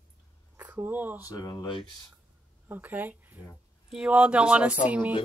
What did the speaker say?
Cool. Seven lakes. Okay. Yeah. You all don't want to see me.